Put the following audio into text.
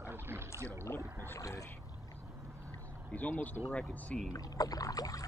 I just want to get a look at this fish. He's almost to where I could see him.